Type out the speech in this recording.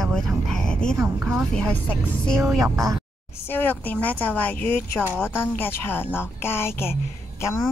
會同提啲同 Coffee 去食燒肉啊！燒肉店呢就位於佐敦嘅長樂街嘅，咁。